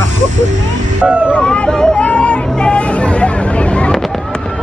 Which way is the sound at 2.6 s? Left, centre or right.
Left.